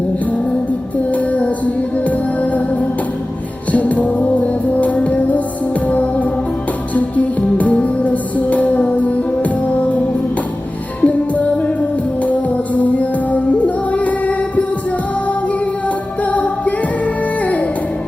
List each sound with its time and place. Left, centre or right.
1.1 s music: left
11.0 s music: left
12.7 s music: left
16.2 s music: left